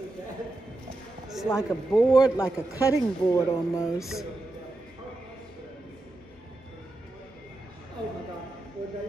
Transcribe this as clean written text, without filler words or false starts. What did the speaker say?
It's like a board, like a cutting board almost.